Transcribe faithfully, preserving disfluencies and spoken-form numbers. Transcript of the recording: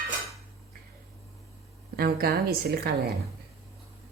നമുക്ക് ആ വിസിൽ കളയണം.